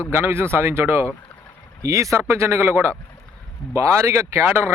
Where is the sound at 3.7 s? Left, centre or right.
Right.